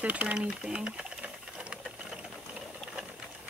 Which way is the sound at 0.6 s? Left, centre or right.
Centre.